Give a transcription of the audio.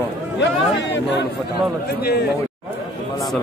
الله فتح.